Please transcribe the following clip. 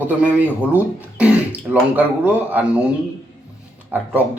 প্রথমে আমি হলুদ, লঙ্কার গুঁড়ো আর নুন আর টক।